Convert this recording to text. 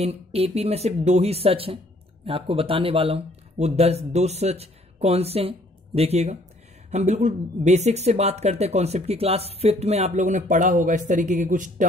In AP में सिर्फ दो ही सच हैं, मैं आपको बताने वाला हूं। वो दो सच कौन से हैं देखिएगा। हम बिल्कुल बेसिक से बात करते हैं कॉन्सेप्ट की। क्लास फिफ्थ में आप लोगों ने पढ़ा होगा इस तरीके के कुछ।